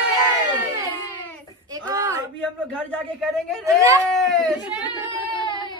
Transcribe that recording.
एक और। अभी हम लोग घर जाके करेंगे रेस।